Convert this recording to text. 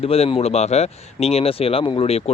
இடுவதன் மூலமாக நீங்கள் என்ன செய்யலாம், உங்களுடைய